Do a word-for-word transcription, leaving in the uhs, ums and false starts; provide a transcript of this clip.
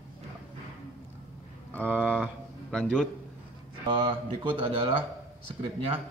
Uh, lanjut, uh, berikut adalah skripnya.